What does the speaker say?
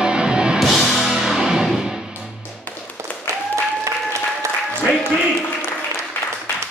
Dzięki!